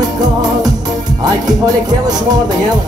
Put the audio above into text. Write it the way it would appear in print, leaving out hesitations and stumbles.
Ai que olha aquelas mordem ela.